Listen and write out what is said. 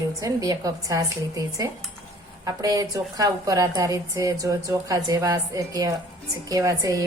છે ને 2 કપ છાશ લીધી છે. આપણે ચોખા ઉપર આધારિત છે, જો ચોખા જેવા કેવા છે.